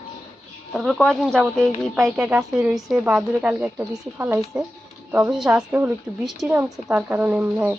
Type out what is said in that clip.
তারপর কয়দিন যাবত এই যে পাইকা গাছে রয়েছে, বাদুরে কালকে একটা বিচি ফালাইছে। তো অবশেষে আজকে হলো একটু বৃষ্টি নামছে, তার কারণে মনে হয়।